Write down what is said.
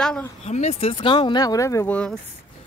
I missed it. It's gone now, whatever it was.